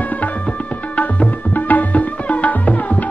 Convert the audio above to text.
(no speech)